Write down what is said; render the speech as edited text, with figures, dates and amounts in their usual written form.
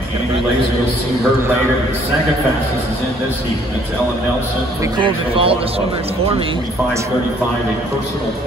Amy Laser, you'll see her later. The second fastest is in this heat. That's Ellen Nelson. Be cool if it followed the swimmers for me. 25.35, a personal.